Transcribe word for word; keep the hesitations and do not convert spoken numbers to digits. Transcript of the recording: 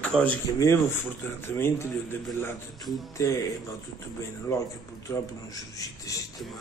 Cose che avevo, fortunatamente le ho debellate tutte e va tutto bene. L'occhio purtroppo non sono riuscito a sistemare.